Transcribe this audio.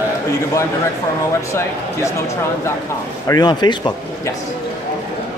You can buy them direct from our website, gizmotron.com. Are you on Facebook? Yes.